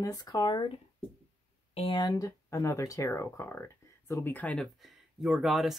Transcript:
This card and another tarot card. So it'll be kind of your goddess